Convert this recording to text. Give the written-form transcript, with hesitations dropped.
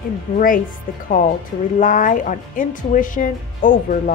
Embrace the call to rely on intuition over